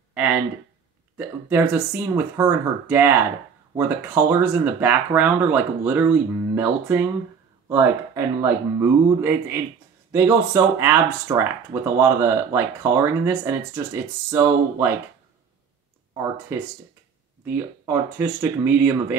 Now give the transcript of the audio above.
And there's a scene with her and her dad where the colors in the background are, like, literally melting, like, and, like, mood. They go so abstract with a lot of the, like, coloring in this, and it's just, it's so, like, artistic. The artistic medium of